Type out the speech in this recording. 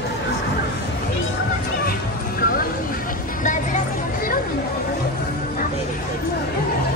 バズらせのプロなんだけど。